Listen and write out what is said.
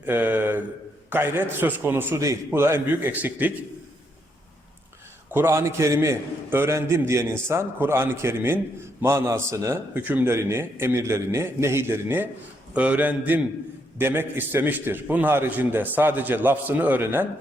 gayret söz konusu değil. Bu da en büyük eksiklik. Kur'an-ı Kerim'i öğrendim diyen insan, Kur'an-ı Kerim'in manasını, hükümlerini, emirlerini, nehiylerini öğrendim demek istemiştir. Bunun haricinde sadece lafzını öğrenen